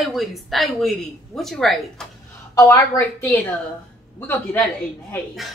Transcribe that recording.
Stay with it. Stay with it. What you rate? Oh, I rate that, we gonna get that an 8.5.